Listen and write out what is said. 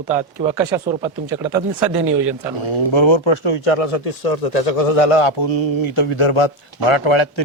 होतात किंवा कशा स्वरूपात तुमच्याकडे आता सध्या नियोजन चालू आहे? बरोबर प्रश्न विचारला सतीश सर. तर त्याचं कसं झालं, आपण इथं विदर्भात, मराठवाड्यात तरी.